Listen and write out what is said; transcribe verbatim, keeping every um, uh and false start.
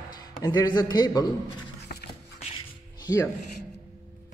And there is a table here.